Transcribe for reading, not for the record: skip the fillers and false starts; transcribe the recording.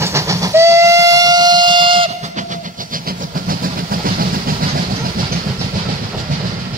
(no speech)